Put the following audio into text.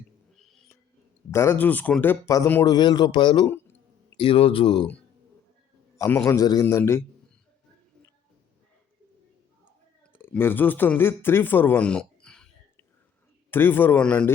ధర చూసుకుంటే 13,000 రూపాయలు ఈరోజు అమ్మకం జరిగిందండి. మీరు చూస్తుంది 341 341 అండి.